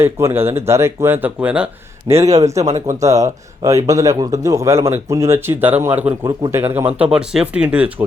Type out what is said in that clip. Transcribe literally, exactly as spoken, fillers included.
ఎక్కువని కాదండి, ధర ఎక్కువైనా తక్కువైనా నేరుగా వెళ్తే మనకు కొంత ఆ, ఇబ్బంది లేకుండా ఉంటుంది. ఒకవేళ మనకి పుంజు నచ్చి ధర మాడుకొని కొనుక్కుంటే కనుక మనతో పాటు సేఫ్టీ ఇంటికి తెచ్చుకోవచ్చు.